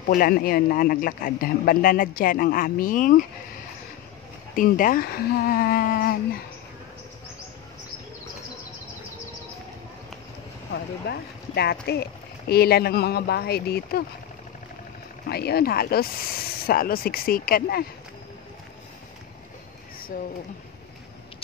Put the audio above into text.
Pula na yon na naglakad. Banda na dyan ang aming tindahan. O, diba? Dati, ilan ang mga bahay dito. Ngayon, halos siksikan na. So,